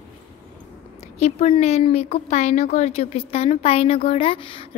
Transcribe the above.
ఇప్పుడు నేను మీకు పైన కూడా చూపిస్తాను. పైన కూడా.